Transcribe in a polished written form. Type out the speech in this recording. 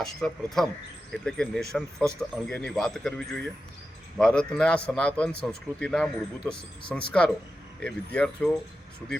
રાષ્ટ્ર પ્રથમ એટલે કે નેશન ફર્સ્ટ અંગેની વાત કરવી જોઈએ. ભારતના સનાતન સંસ્કૃતિના મૂળભૂત સંસ્કારો એ વિદ્યાર્થીઓ સુધી.